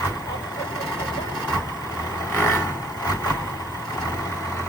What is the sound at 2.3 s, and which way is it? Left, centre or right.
Vehicle, left.